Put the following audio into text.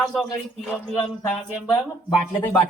તો કરી પીવા પીવાનું ખાવા પીવાનું બરાબર. બાટલે તો.